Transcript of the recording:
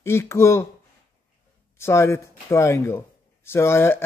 Equal sided triangle. So I